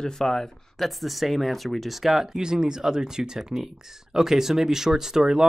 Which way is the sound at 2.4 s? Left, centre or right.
Centre.